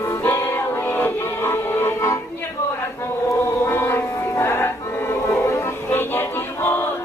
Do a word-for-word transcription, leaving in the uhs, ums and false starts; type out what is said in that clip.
Смелые, мне город мой всегда родной, и нет его.